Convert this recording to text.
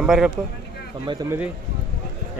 Number చెప్పు. 99.